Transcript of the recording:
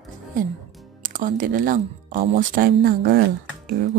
Yan. Konti na lang. Almost time na, girl. You're